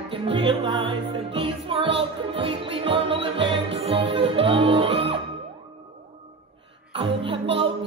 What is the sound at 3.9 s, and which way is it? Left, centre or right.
Music, right.